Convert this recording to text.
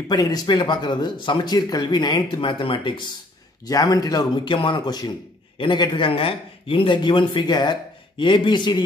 இப்போ நீங்கள் டிஸ்பிளேல பார்க்குறது சமச்சீர் கல்வி 9th mathematics ஜியாமெட்ரியில் ஒரு முக்கியமான கொஷின். என்ன கேட்டிருக்காங்க? In the given figure ABCD.